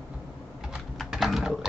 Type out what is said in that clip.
MLA.